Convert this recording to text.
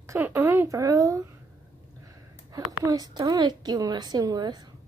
Come on, bro. Help my stomach you're messing with.